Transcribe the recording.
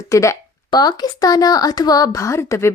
ಪಾಕಿಸ್ತಾನ ಅಥವಾ ಭಾರತವೇ.